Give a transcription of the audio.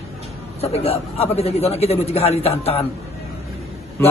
Sampai apa kita gitu, anak kita 2-3 hari ditahan-tahan.